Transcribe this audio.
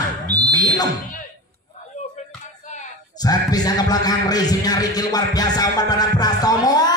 Minum. Servisnya ke belakang, risingnya Ricky luar biasa, umpan pada Prastomo.